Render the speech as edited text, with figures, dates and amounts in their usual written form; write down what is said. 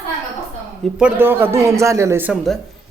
ही पडदं का धुवून झालेलं आहे समजा.